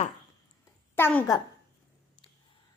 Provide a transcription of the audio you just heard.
തങ്കം.